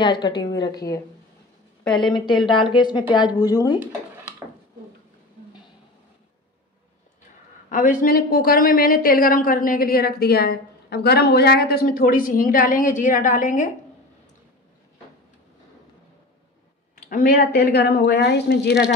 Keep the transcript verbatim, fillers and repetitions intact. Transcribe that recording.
प्याज कटी हुई रखी है। पहले मैं तेल डाल के इसमें प्याज भूजूंगी। अब इसमें कुकर में मैंने तेल गरम करने के लिए रख दिया है। अब गरम हो जाएगा तो इसमें थोड़ी सी हींग डालेंगे, जीरा डालेंगे। अब मेरा तेल गरम हो गया है, इसमें जीरा डाल।